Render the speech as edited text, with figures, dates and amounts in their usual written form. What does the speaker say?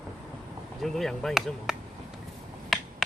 이 정도면 양반이죠 뭐.